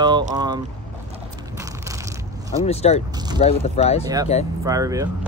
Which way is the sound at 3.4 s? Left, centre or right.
Centre.